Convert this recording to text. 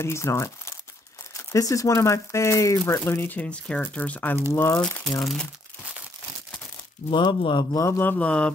he's not. This is one of my favorite Looney Tunes characters. I love him. Love, love, love, love, love.